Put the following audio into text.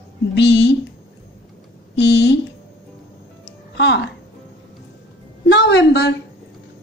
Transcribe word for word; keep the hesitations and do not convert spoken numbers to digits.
B E R. November.